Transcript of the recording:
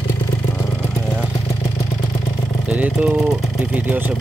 Nah, ya. Jadi itu di video.